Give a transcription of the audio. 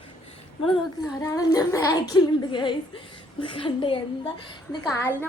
നമ്മൾ നോക്ക്, ഒരാളെന്റെ ബാക്കിലുണ്ട് ഗൈസ്. ഇത് കണ്ട് എന്താ എന്റെ കാലിനെ.